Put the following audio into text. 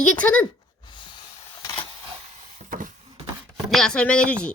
이 객차는 내가 설명해주지.